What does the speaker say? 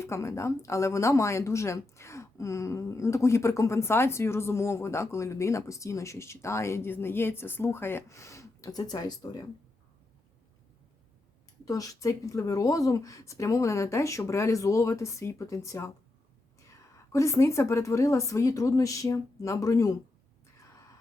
Да? Але вона має дуже ну, таку гіперкомпенсацію розумову, да? Коли людина постійно щось читає, дізнається, слухає. Оце ця історія. Тож цей кмітливий розум спрямований на те, щоб реалізовувати свій потенціал. Колісниця перетворила свої труднощі на броню.